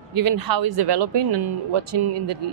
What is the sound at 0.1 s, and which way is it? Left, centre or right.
Speech, right.